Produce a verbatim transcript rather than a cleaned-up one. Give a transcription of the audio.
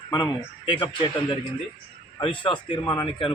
మనము టేకప్ చేయటం జరిగింది. అవిశ్వాస తీర్మానానికి.